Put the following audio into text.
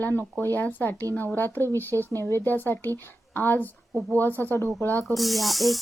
नको यासाठी नवरात्र विशेष नैवेद्यासाठी आज उपवासाचा ढोकळा करूया. एक.